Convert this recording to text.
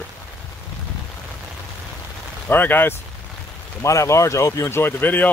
All right, guys. Lamont at Large, I hope you enjoyed the video.